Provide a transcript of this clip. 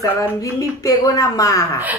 Ela me pegou na marra.